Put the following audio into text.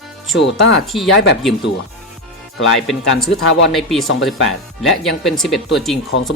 โชต้าที่ย้ายแบบยืมตัว กลายเป็นการซื้อถาวรในปี 2018 และยังเป็น 11 ตัวจริงของส